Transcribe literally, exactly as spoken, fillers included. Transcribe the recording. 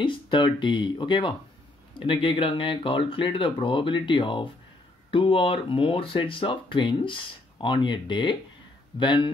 Is thirty. ஓகேவா? என்ன கேட்குறாங்க? Calculate the probability of two or more sets of twins on a day when.